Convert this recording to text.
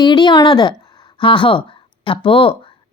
Video ആണത്. ആഹോ, അപ്പോൾ.